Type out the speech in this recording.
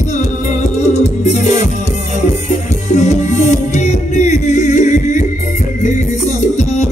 งามสง่า หลวงปู่เกียรติ เป็นที่สักกา